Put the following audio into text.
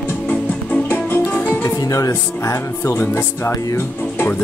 If you notice, I haven't filled in this value or